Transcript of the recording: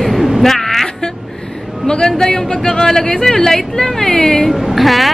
Nah! Maganda yung pagkakalagay sa'yo. Light lang eh. Ha?